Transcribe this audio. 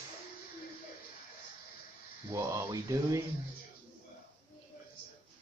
What are we doing?